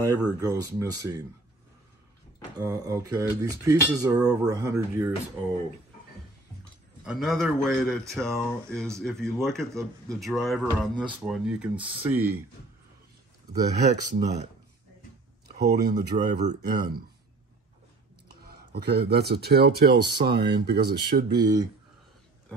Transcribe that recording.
Driver goes missing. Okay, these pieces are over 100 years old. Another way to tell is if you look at the driver on this one, you can see the hex nut holding the driver in. Okay, that's a telltale sign because it should be